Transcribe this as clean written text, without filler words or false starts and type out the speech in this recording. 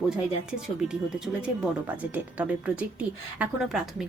বোঝাই যাচ্ছে ছবিটি হতে চলেছে বড় বাজেটের। তবে প্রজেক্টটি এখনও প্রাথমিক।